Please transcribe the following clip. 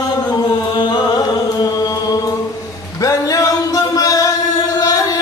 Ben yandım eller.